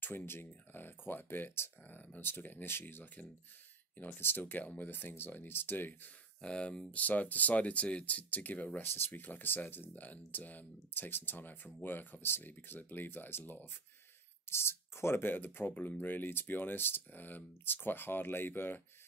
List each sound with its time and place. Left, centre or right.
0.0 s speech: left
6.4 s speech: centre; by 18.8 s left